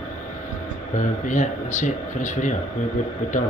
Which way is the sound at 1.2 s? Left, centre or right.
Left.